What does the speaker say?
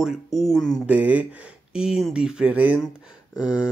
Oriunde, indiferent.